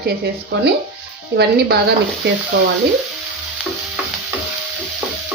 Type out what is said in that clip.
చేసేసుకొని ఇవన్నీ బాగా మిక్స్ చేసుకోవాలి.